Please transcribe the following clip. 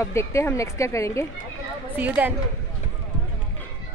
अब देखते हैं हम नेक्स्ट क्या करेंगे। See you then.